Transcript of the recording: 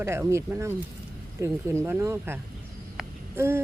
ได้เอามีดมานำ ดึงขึ้นบ่น้อค่ะ